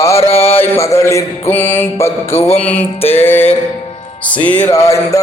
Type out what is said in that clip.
ஆராய் மகளிர்க்கும் பக்குவம் தேர் சீராய்ந்த.